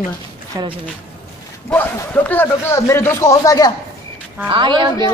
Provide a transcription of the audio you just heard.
चलो चलो। डॉक्टर साहब, डॉक्टर साहब, मेरे दोस्त को होश आ गया। आ गया।